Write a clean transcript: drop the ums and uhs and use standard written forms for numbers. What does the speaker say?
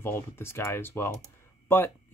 Involved with this guy as well. But